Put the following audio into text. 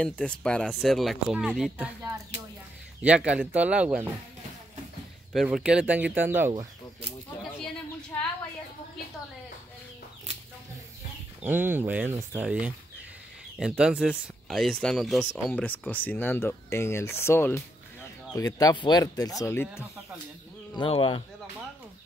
Para hacer la comidita. Ya calentó el agua, ¿no? ¿Pero por qué le están quitando agua? Porque tiene mucha agua y es poquito lo que le eché. Bueno, está bien. Entonces, ahí están los dos hombres cocinando en el sol. Porque está fuerte el solito. No va.